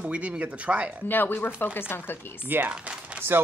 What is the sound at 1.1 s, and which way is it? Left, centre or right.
Speech, left.